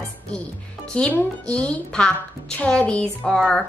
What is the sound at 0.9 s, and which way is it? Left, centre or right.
A woman's voice, centre.